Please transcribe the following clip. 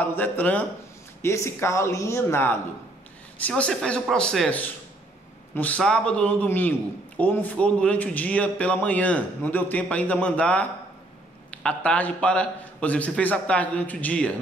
O Detran e esse carro alienado. Se você fez o processo no sábado ou no domingo, ou durante o dia pela manhã, não deu tempo ainda mandar à tarde para, por exemplo, você fez à tarde durante o dia,